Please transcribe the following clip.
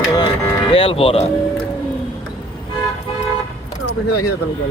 তেল ভরা। অফিসে রাখি।